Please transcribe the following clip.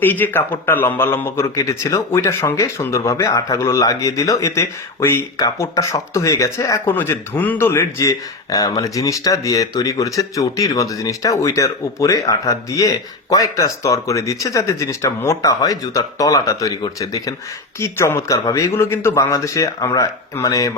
এই যে কাপড়টা লম্বা লম্বা করে কেটেছিল, ওইটার সঙ্গে সুন্দরভাবে আঠাগুলো লাগিয়ে দিল। এতে ওই কাপড়টা শক্ত হয়ে গেছে। এখন ওই যে ধুন্দলের যে মানে জিনিসটা দিয়ে তৈরি করেছে, চটির মতো জিনিসটা, ওইটার উপরে আঠা দিয়ে কয়েকটা স্তর করে দিচ্ছে যাতে জিনিসটা মোটা হয়, জুতার তলাটা তৈরি করছে। দেখেন কি চমৎকার ভাবে। এগুলো কিন্তু বাংলাদেশে আমরা মানে